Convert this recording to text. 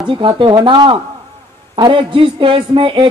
खाते हो ना। अरे जिस देश में एक